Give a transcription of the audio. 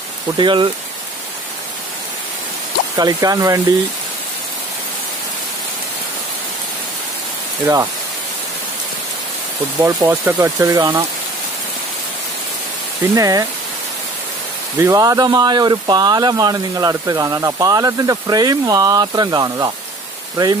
കുട്ടികൾ കളിക്കാൻ വേണ്ടി ഇതാ ഫുട്ബോൾ പോസ്റ്റൊക്കെ വെച്ചത് കാണാം. പിന്നെ വിവാദമായ ഒരു പാലമാണ് നിങ്ങൾ അടുത്ത് കാണാൻ. ആ പാലത്തിന്റെ ഫ്രെയിം മാത്രം കാണുക. ഫ്രെയിം.